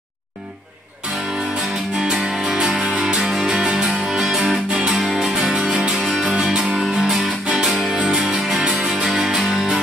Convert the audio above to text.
(no speech)